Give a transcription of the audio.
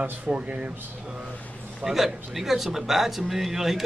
Last four games, five games, I guess. He got some at bats. I mean, you know, he